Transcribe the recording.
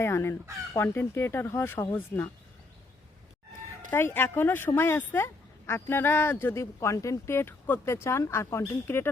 আনেন। Content creator হওয়া সহজ না। তাই এখনও সময় আছে, আপনারা যদি কন্টেন্ট ক্রিয়েট করতে চান আর কন্টেন্ট ক্রিয়েটার।